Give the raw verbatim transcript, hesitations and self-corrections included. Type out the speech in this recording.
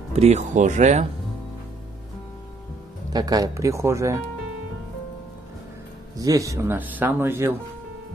Прихожая. Такая прихожая. Здесь у нас санузел.